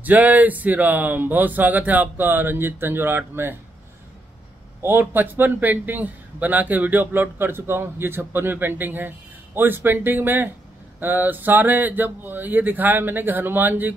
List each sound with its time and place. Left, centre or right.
0.0 s a man's voice: right
4.8 s a man's voice: right